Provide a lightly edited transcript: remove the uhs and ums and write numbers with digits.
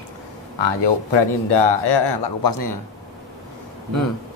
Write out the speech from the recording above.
Ayo berani ndak? Ayo, ayo tak kupasnya.